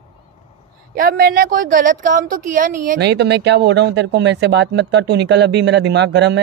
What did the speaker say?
यार मैंने कोई गलत काम तो किया नहीं है। नहीं तो मैं क्या बोल रहा हूँ तेरे को, मेरे से बात मत कर, तू निकल अभी, मेरा दिमाग गर्म है।